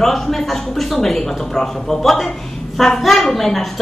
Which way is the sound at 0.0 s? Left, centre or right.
Centre.